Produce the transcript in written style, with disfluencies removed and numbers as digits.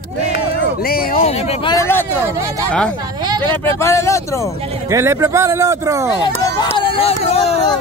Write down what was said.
León. Que le prepare el otro. ¿Ah? Que le prepare el otro. Que le prepare el otro. Que le prepare el otro.